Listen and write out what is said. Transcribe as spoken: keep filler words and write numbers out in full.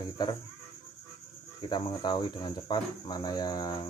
Heater, kita mengetahui dengan cepat mana yang